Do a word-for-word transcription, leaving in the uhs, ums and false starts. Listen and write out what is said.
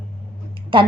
తన.